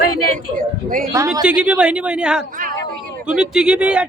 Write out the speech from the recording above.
तुम्ही तिघी बी बहिणी बहिणी आहात. तुम्ही तिघी बी या.